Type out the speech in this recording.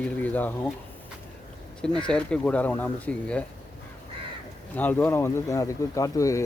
இதாகும். சின்ன செயற்கை கூடாரம் ஒன்று அமைச்சிக்கிங்க. நாள்தோறும் வந்து அதுக்கு காற்று.